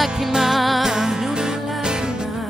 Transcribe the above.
Lacrima.